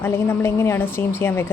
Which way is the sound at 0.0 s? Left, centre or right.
Centre.